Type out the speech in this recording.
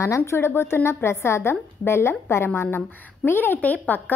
మనం చూడబోతున్న ప్రసాదం బెల్లం పరమాన్నం. మీరైతే పక్కా.